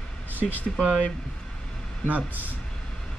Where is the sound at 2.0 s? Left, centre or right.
Right.